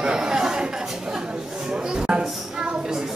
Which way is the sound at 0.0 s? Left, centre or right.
Centre.